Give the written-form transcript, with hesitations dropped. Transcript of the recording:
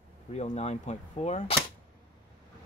309.4.